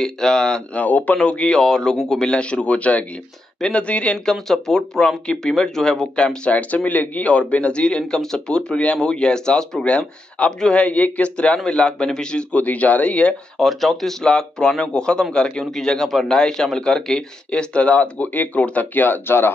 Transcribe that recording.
Open होगी और लोगों को मिलना शुरू हो जाएगी। बेनज़ीर income support programme की पेमेंट जो है वो कैंप साइट से मिलेगी और बेनज़ीर income support programme हो या एहसास प्रोग्राम, अब जो है ये किस 93 लाख बेनिफिशरीज को दी जा रही है और 34 लाख पुरानों को ख़त्म करके उनकी जगह पर नए शामिल करके इस तादाद को 1 करोड़ तक किया जा रहा।